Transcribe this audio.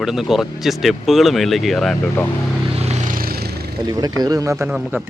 ഇവിടുന്ന് കുറച്ച് സ്റ്റെപ്പുകൾ മേളിലേക്ക് കയറാനുണ്ട് കേട്ടോ. അല്ല, ഇവിടെ കയറി നിന്നാൽ തന്നെ നമുക്ക്.